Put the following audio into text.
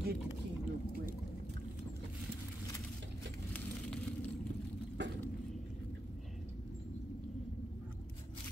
Get the key real quick.